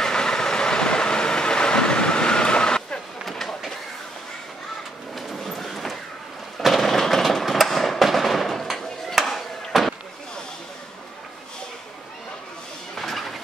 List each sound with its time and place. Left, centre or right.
0.0 s train: centre
3.3 s train: centre
5.1 s a sound: centre
9.1 s chop: centre
12.9 s vehicle: centre